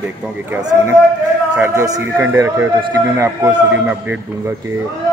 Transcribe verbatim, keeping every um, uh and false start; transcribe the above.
देखता हूँ कि क्या सीन है। खैर जो सील के अंडे रखे हुए थे उसकी भी मैं आपको इस वीडियो में अपडेट दूंगा कि।